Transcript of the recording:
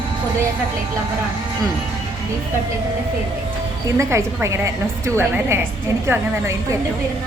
പൊതുവെ ഞാൻ cutlet ലവറാണ്. Beef cutlet എന്റെ ഫേവറേറ്റ്. ഇന്ന് കഴിച്ചപ്പോൾ ഭയങ്കര നൊസ്റ്റു ആണ് അല്ലേ? എനിക്കും അങ്ങനെ തന്നെ. എനിക്ക് ഏറ്റവും